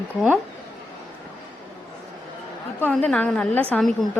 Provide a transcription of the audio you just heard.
இருக்கும். இப்போ வந்து நாங்கள் நல்லா சாமி கும்பிட்டோம்.